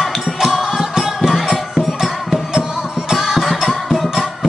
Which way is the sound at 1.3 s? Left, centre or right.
Centre.